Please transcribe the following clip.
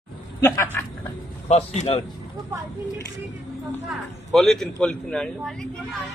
ଖସି ଯାଉଛି। Polythene, polythene ଆଣିଲୁ।